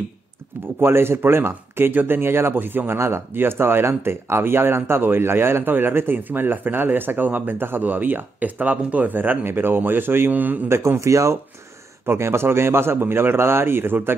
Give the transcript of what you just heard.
¿Cuál es el problema? Que yo tenía ya la posición ganada, yo ya estaba adelante, había adelantado en la recta y encima en la frenada le había sacado más ventaja todavía. Estaba a punto de cerrarme, pero como yo soy un desconfiado, porque me pasa lo que me pasa, pues miraba el radar y resulta